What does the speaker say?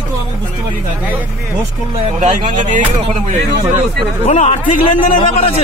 তো আমি বুঝতে পারি না যে দোষ করলো। কোনো আর্থিক লেনদেনের ব্যাপার আছে?